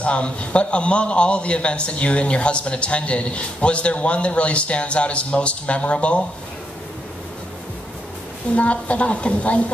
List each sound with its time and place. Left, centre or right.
0.0 s a man's voice: left
8.5 s a man's voice: left